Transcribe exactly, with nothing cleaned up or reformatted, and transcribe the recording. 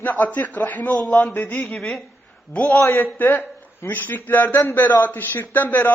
Atik Rahimehullah'ın dediği gibi bu ayette müşriklerden beraati, şirkten beraati.